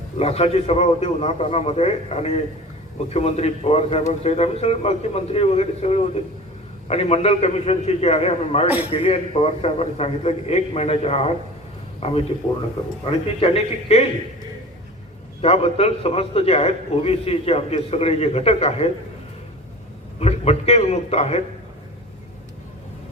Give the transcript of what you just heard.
लाखाची सभा होती उन्हातानामध्ये आणि मुख्यमंत्री पवार साहेबांसहित आम्ही सगळे बाकी मंत्री वगैरे सगळे होते आणि मंडल कमिशनची जी आहे आम्ही मागणी केली आणि पवार साहेबांनी सांगितलं की एक महिन्याच्या आत आम्ही ती पूर्ण करू आणि ती त्यांनी ती केली. त्याबद्दल समस्त जे आहेत ओबीसीचे आमचे सगळे जे घटक आहेत, भटके विमुक्त आहेत.